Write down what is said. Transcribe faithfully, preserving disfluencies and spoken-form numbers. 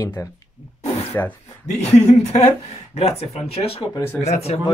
Inter. Mi spiace. Di Inter. Grazie Francesco per essere stato con Grazie a voi.